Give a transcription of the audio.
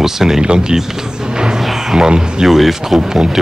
Was es in England gibt. Man, die UF-Gruppen und die